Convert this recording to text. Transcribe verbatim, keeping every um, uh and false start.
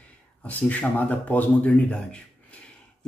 assim chamada pós-modernidade.